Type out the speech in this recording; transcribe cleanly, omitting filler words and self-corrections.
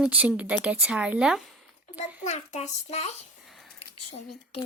için de geçerli. Bakın arkadaşlar. Şöyle.